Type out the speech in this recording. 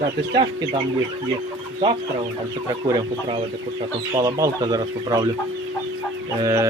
Дати стяжки, дам їх завтра, вон там ще треба курям поправити, курчатам впала балка, зараз поправлю.